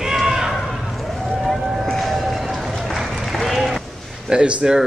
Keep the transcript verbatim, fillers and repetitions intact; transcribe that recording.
Is there